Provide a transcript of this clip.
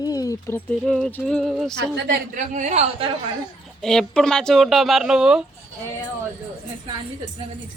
ప్రతిరోజు. అత్త దరిద్రంగా అవుతారు మళ్ళీ. ఎప్పుడు మంచిగా ఉంటావు మరి నువ్వు? ఏ వద్దు, నేను స్నానం చేసి వచ్చినాక.